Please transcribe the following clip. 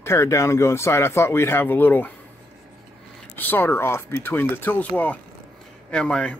Tear it down and go inside. I thought we'd have a little solder off between the Tilswall and my